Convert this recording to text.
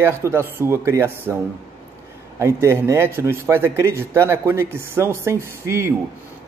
Da sua criação. A internet nos faz acreditar na conexão sem fio.